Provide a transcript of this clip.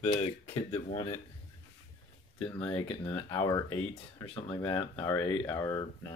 The kid that won it didn't like it in an hour 8 or something like that. Hour 8, hour 9.